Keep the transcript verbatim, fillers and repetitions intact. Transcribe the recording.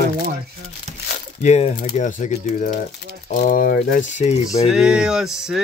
Yeah, I guess I could do that. All right, let's see, baby. See, let's see.